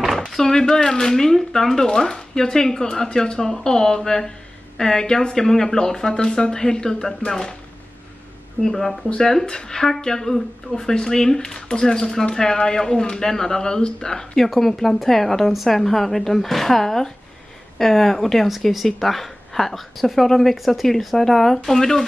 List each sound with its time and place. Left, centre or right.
0.2 s a sound: centre
0.8 s speech: centre
5.3 s speech: centre
8.6 s a woman's voice: centre